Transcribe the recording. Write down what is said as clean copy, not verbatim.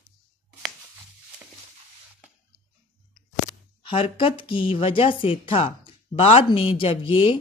हरकत की वजह से था। बाद में जब ये।